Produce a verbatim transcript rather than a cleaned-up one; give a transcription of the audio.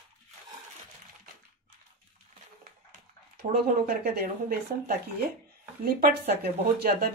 थोड़ा थोड़ा करके देना है बेसन ताकि ये लिपट सके, बहुत ज़्यादा।